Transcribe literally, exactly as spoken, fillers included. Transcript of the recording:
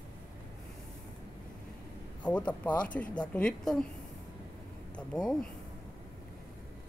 A outra parte da cripta, tá bom?